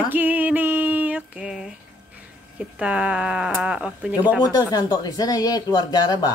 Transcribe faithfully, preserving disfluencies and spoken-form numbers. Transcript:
Gini, oke. Kita waktunya kita Coba muter masak. Santok di sana ya keluarga raba.